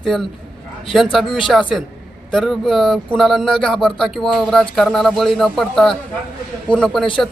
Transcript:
असेल, ह्यांचा बी विषय असेल तर कुणाला न घाबरता किंवा राजकारणाला बळी न पडता पूर्णपणे.